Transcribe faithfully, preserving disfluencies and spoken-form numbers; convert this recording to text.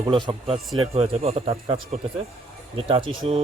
এগুলো সব কাজ সিলেক্ট হয়ে যাবে, অর্থাৎ টাচ কাজ করতেছে। যে টাচ ইস্যু।